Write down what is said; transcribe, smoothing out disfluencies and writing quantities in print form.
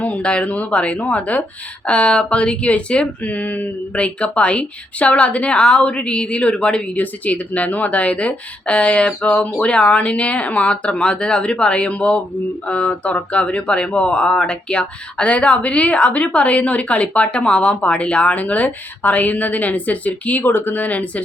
ഉണ്ടായിരുന്നു എന്ന് പറയുന്നു. അത് പകുതിക്ക് വെച്ച് ബ്രേക്കപ്പായി. പക്ഷെ അവൾ അതിനെ ആ ഒരു രീതിയിൽ ഒരുപാട് വീഡിയോസ് ചെയ്തിട്ടുണ്ടായിരുന്നു. അതായത് ഇപ്പം ഒരാണിനെ മാത്രം, അത് അവർ പറയുമ്പോൾ തുറക്കുക, അവർ പറയുമ്പോൾ അടയ്ക്കുക, അതായത് അവർ പറയുന്ന ഒരു കളിപ്പാട്ടമാവാൻ പാടില്ല. ആണുങ്ങൾ പറയുന്നതിനനുസരിച്ച്, കീ കൊടുക്കുന്നതിനനുസരിച്ച്.